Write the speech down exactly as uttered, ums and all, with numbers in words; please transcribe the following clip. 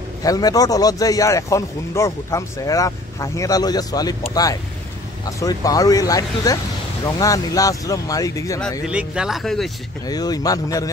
হেলমেটৰ তলত যে ইয়াৰ এখন সুন্দৰ সুঠাম চেহেৰা, হাঁহি এটা লৈ যে ছোৱালী পতায়, আচৰিত পাওঁ। আৰু এই লাইটটো যে ৰঙা নীলা একদম মাৰি দেখিছে নাই? জিলিক জালাক হৈ গৈছে। এই ইমান ধুনীয়া ধুনীয়া।